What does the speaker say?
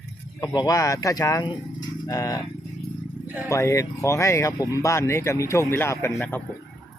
เขาบอกว่าถ้าช้าง ปล่อยของให้ครับผมบ้านนี้จะมีโชคมีลาภกันนะครับผม